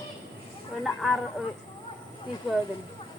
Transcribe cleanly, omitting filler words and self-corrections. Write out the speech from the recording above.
কই না আর কি করে দেন।